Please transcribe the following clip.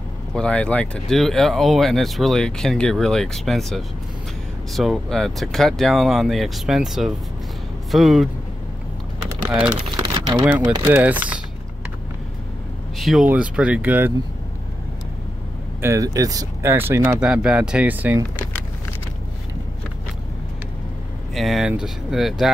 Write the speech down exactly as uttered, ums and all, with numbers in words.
What I like to do, oh, and it's really, it can get really expensive. So uh, to cut down on the expensive food, I've I went with this. Huel is pretty good. It's actually not that bad tasting, and that.